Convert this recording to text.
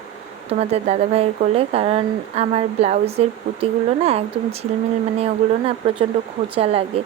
তোমাদের দাদাভাইয়ের কোলে, কারণ আমার ব্লাউজের পুঁতিগুলো না একদম ঝিলমিল, মানে ওগুলো না প্রচণ্ড খোঁচা লাগে।